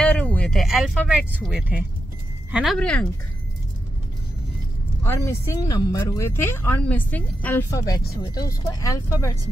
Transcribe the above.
हुए थे, अल्फाबेट्स हुए थे, है ना प्रियंक? और मिसिंग नंबर हुए थे और मिसिंग अल्फाबेट्स हुए थे, उसको अल्फाबेट्स।